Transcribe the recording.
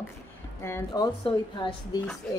And also it has this